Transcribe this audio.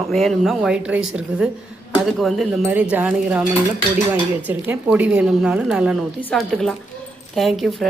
வேணும்னா white rice இருக்குது. அதுக்கு வந்து இந்த மாதிரி ஜானகிராமனில் பொடி வாங்கி வச்சுருக்கேன். பொடி வேணும்னாலும் நல்லா ஊற்றி சாப்பிட்டுக்கலாம். Thank you friend.